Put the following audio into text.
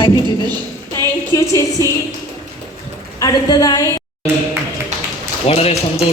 Thank you, Jinesh. Thank you ചേച്ചി. അടുത്തതായി വളരെ സന്തോഷം.